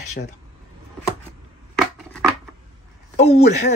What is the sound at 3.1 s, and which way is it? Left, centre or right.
Speech, left.